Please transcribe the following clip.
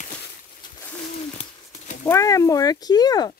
Ué, amor, aqui, ó.